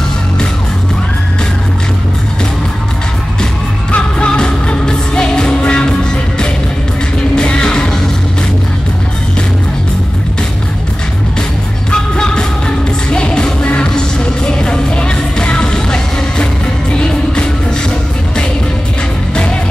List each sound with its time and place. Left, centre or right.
3.9 s music: left
7.3 s music: left
11.9 s music: centre